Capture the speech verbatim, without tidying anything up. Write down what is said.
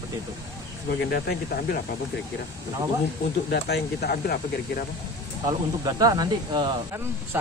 Seperti itu. Sebagian data yang kita ambil apa, Bang, kira-kira? Untuk, umum, untuk data yang kita ambil apa kira-kira, Bang? Kalau untuk data nanti eh, kan.